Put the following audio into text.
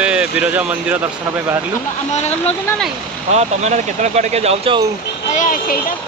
ବିରଜା ମନ୍ଦିର ଦର୍ଶନ ପାଇଁ ବାହାରିଲୁ। ହଁ, ତମେ କେତେବେଳେ କୁଆଡ଼େ ଯାଉଛ ଆଉ? ସେଇଟା।